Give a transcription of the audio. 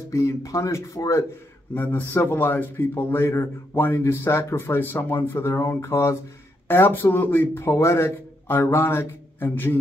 Being punished for it, and then the civilized people later wanting to sacrifice someone for their own cause. Absolutely poetic, ironic, and genius.